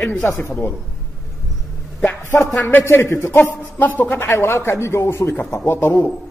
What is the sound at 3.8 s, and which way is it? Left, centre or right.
A man's voice, left.